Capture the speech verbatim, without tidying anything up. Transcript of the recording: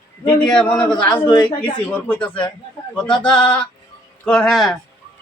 দিদি মনে করছে আজ হয়ে গেছি ওর কইতাছে, ও দাদা, ক হ্যাঁ।